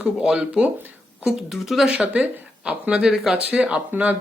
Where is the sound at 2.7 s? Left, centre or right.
Right.